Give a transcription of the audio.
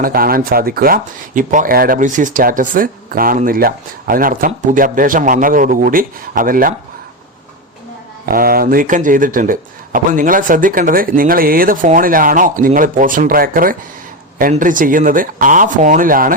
കാണാൻ സാധിക്കുക. ഇപ്പോൾ AWC status കാണുന്നില്ല. അതിനർത്ഥം പുതിയ അപ്ഡേഷൻ വന്നതോടുകൂടി അതെല്ലാം നീക്കം ചെയ്തിട്ടുണ്ട്. അപ്പോൾ നിങ്ങളെ ശ്രദ്ധിക്കേണ്ടത്, നിങ്ങൾ ഏത് ഫോണിലാണോ നിങ്ങൾ portion tracker entry ചെയ്യുന്നത് ആ ഫോണിലാണ്.